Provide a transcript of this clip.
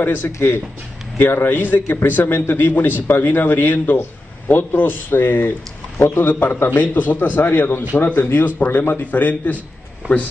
Parece que a raíz de que precisamente DIF municipal viene abriendo otros departamentos, otras áreas donde son atendidos problemas diferentes, pues.